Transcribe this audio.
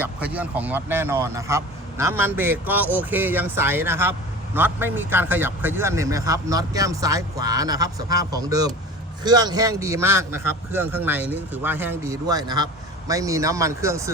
ยับเขยื้อนของน็อตแน่นอนนะครับ น้ำมันเบรกก็โอเคยังใสนะครับน็อตไม่มีการขยับเขยื้อนเห็นไหมครับน็อตแก้มซ้ายขวานะครับ สภาพของเดิม เครื่องแห้งดีมากนะครับ เครื่องข้างในนี่ถือว่าแห้งดีด้วยนะครับ ไม่มีน้ำมันเครื่องซึม